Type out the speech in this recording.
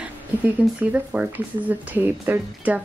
If you can see the 4 pieces of tape, they're